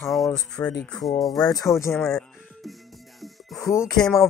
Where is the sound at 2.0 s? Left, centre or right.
Centre.